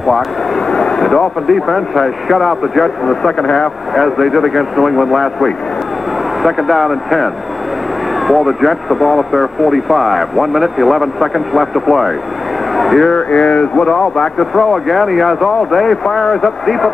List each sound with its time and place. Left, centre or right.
0.7 s speech: centre
3.9 s speech: centre
8.3 s speech: centre
12.7 s a sound: centre
13.1 s speech: left
14.4 s speech: centre